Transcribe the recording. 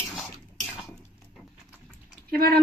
এবার।